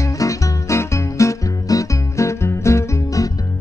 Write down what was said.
(no speech)